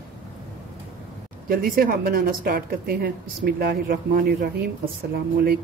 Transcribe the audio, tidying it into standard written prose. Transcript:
जल्दी से हम बनाना स्टार्ट करते हैं। बिस्मिल्लाहिर्रहमानिर्रहीम। अस्सलाम वालेकुम।